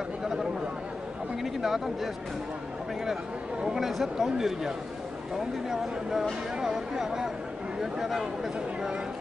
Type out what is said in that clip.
ஜன பெரமுன. அப்போ இன்னைக்கு நான் தான் ஜேஷ்டன். அப்போ எங்களை ஆர்கனைசர் தவுந்து இருக்கார். தவுந்து அவர் வந்து அவருக்கு அவரை UNP organiser.